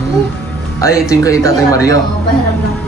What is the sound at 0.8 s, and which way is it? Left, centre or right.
Speech, centre.